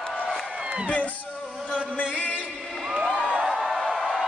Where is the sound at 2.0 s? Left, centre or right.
Left.